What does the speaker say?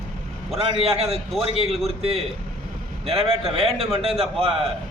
உடனடியாக அந்த கோரிக்கைகள் குறித்து நிறைவேற்ற வேண்டும் என்று இந்த.